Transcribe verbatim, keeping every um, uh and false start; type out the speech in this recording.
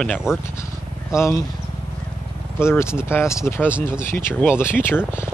Network, um, whether it's in the past, or the present, or the future. Well, the future.